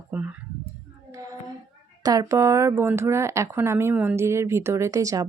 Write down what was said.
তারপর বন্ধুরা, এখন আমি মন্দিরের ভিতরেতে যাব।